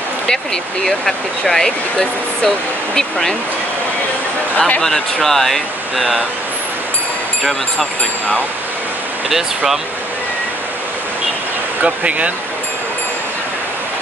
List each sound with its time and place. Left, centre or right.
0.8 s speech: centre
4.6 s speech: left
4.8 s speech: centre
11.8 s speech: right